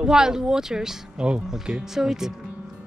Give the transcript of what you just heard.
Wild waters. Oh, okay. So it's.